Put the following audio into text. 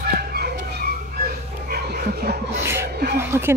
Okay.